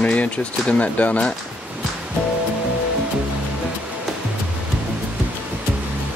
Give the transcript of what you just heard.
Are you interested in that donut?